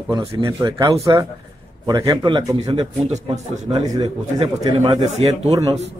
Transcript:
Conocimiento de causa. Por ejemplo, la Comisión de Puntos Constitucionales y de Justicia pues tiene más de 100 turnos.